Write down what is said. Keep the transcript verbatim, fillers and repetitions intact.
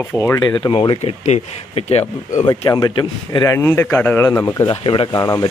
Fold ചെയ്തിട്ട് മുകളിൽ കെട്ടി വെക്കാൻ വെക്കാൻ പറ്റും. രണ്ട് കടകൾ നമുക്ക് ഇവിടെ കാണാൻ പറ്റും.